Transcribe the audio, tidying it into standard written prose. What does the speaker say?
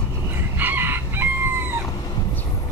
(no speech)